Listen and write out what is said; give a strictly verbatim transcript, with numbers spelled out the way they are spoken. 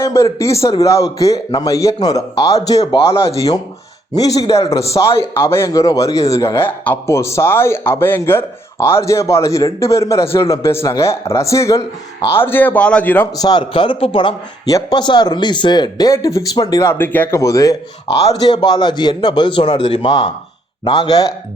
பேர் டீசர் விழாவுக்கு நம்ம இயக்குனர் ஆர்ஜே பாலாஜியும் மியூசிக் டைரக்டர் சாய் அபயங்கரும் வருகை இருந்திருக்காங்க. அப்போது சாய் அபயங்கர், ஆர்ஜே பாலாஜி ரெண்டு பேருமே ரசிகர்களிடம் பேசினாங்க. ரசிகர்கள் ஆர்ஜே பாலாஜியிடம், சார், கருப்பு படம் எப்போ sir release, date fix பண்ணிட்டீங்களா அப்படின்னு கேட்கும்போது ஆர்ஜே பாலாஜி என்ன பதில் சொன்னார் தெரியுமா? நாங்கள்.